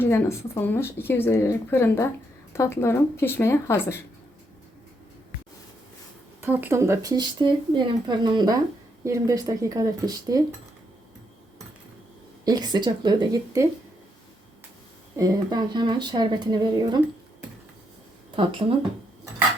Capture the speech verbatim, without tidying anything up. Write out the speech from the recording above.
Önceden ısıtılmış iki yüz derecelik fırında tatlılarım pişmeye hazır. Tatlım da pişti. Benim fırınımda yirmi beş dakikada pişti. İlk sıcaklığı da gitti. Ee, ben hemen şerbetini veriyorum tatlımın.